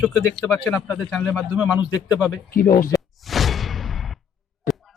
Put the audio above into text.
চোখে দেখতে পাচ্ছেন, আপনাদের চ্যানেলের মাধ্যমে মানুষ দেখতে পাবে। কি ব্যবস্থা?